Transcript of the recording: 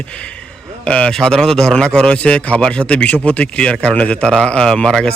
সাধারণত ধারণা করা হয়েছে খাবারের সাথে বিষ প্রতিক্রিয়ার কারণে যে তারা মারা গেছে।